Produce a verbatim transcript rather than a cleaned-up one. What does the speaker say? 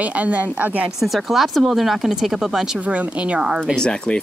And then again, since they're collapsible, they're not gonna take up a bunch of room in your R V. Exactly.